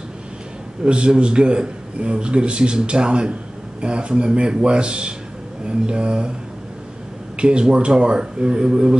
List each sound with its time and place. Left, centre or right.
0.8 s a man's voice: right
7.3 s a man's voice: right